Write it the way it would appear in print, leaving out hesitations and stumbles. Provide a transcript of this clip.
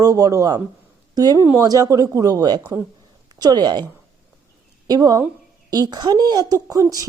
বড় আম, তুই আমি মজা করে কুড়োবো এখন, চলে আয়। এবং এখানে এতক্ষণ।